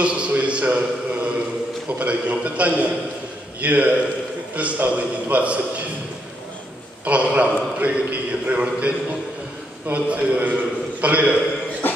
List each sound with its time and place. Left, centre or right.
0.0 s a man's voice: right
7.1 s a man's voice: right
9.9 s a man's voice: right
11.8 s cough: left